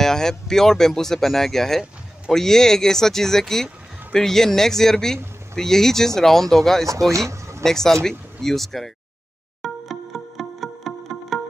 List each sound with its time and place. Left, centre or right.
0.0 s speech: centre
6.9 s speech: right
7.6 s speech: centre
9.6 s music: centre